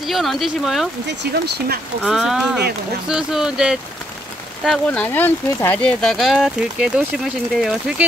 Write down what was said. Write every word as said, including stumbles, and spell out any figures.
이건 언제 심어요? 이제 지금 심어. 옥수수 아, 비내고 나면. 옥수수 이제 따고 나면 그 자리에다가 들깨도 심으신대요. 들깨.